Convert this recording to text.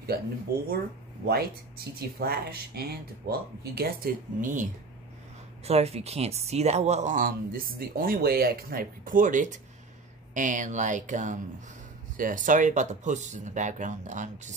You got Nabor, White, TT Flash, and, well, you guessed it, me. Sorry if you can't see that well. This is the only way I can, like, record it. And, like, yeah, sorry about the posters in the background. I'm just